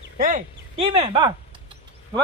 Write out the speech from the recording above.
ஏய் டீமே பா.